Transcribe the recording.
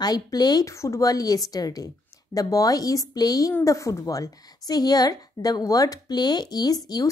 I played football yesterday. The boy is playing the football. See here, the word play is used.